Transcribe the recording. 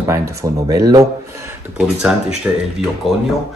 Gemeinde von Novello. Der Produzent ist der Elvio Cogno.